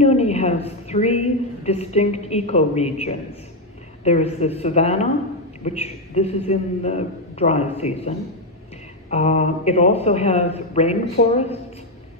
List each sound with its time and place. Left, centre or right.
0.0 s a woman's voice: left
9.1 s a man's voice: left